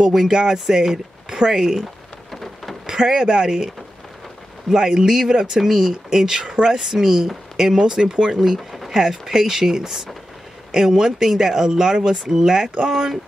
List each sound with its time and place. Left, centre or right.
0.0 s speech: centre
2.3 s rain: centre
2.9 s speech: right
8.5 s a sound: centre
8.9 s speech: centre